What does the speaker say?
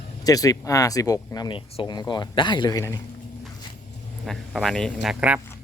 70 R16 นะครับนี่ทรงมันก็ได้เลยนะนี่ นะประมาณนี้นะครับ